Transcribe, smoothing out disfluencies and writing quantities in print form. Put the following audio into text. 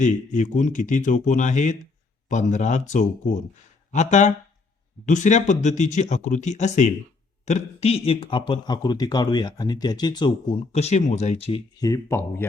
एकूण किती चौकोन आहेत? 15 चौकोन. आता दुसऱ्या पद्धतीची आकृती असेल तर ती एक आपण आकृती काढूया आणि त्याचे चौकोन कसे मोजायचे हे पाहूया.